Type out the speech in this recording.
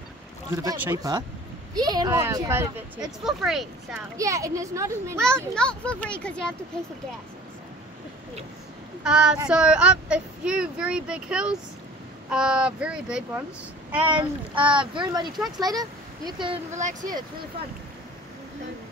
Is it a bit cheaper? Yeah, a lot cheaper. Quite a bit cheaper. It's for free, so. Yeah, and there's not as many. Well, not for free because you have to pay for gas and stuff. So up a few very big hills, very big ones, and very muddy tracks later. You can relax here. It's really fun.